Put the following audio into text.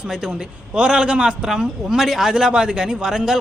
అయితే ఉంది. ఓవరాల్గా మాత్రం ఉమ్మడి ఆదిలాబాద్ కానీ వరంగల్,